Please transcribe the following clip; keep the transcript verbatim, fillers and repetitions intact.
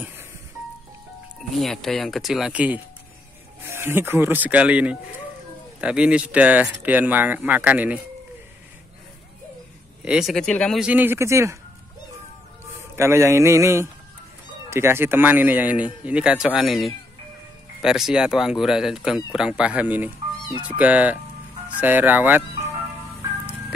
Ini ada yang kecil lagi. Ini kurus sekali ini. Tapi ini sudah doyan makan ini. Eh, sekecil kamu sini, sekecil. Kalau yang ini, ini dikasih teman ini, yang ini. Ini kacoan ini. Persia atau Anggora, saya juga kurang paham ini. Ini juga saya rawat.